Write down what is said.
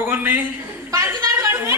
పంచదార.